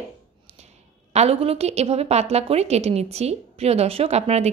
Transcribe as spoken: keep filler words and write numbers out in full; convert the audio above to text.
আলুগুলোকে এভাবে পাতলা করে কেটে নিচ্ছি। প্রিয় দর্শক, আপনারা।